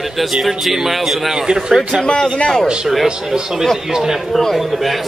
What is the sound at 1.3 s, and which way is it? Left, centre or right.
Speech, right.